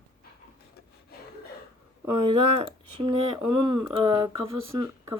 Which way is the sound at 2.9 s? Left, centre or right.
Right.